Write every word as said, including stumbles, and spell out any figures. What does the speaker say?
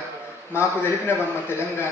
మాకు తెలిపినవమ్మ తెలంగాణ.